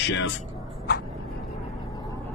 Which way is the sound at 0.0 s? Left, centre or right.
Left.